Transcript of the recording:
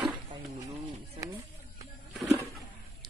Ay, mulong isa ni.